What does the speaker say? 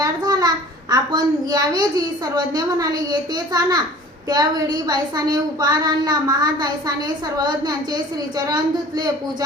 झाला, आपण यावेजी. सर्वज्ञ म्हणाले, येतेच आणा. त्यावेळी बाईसाने उपहार आणला. महादायसाने सर्वज्ञांचे श्रीचरण धुतले, पूजा.